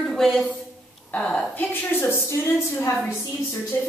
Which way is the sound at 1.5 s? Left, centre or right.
Left.